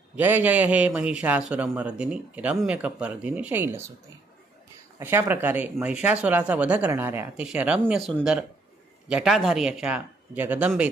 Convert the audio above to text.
जय जय हे महिषासुरमर्दिनी रम्यकपर्दिनी शैलसुते. अशा प्रकारे महिषासुराचा वध करणाऱ्या अतिशय रम्य सुंदर जटाधारी अशा जगदंबे.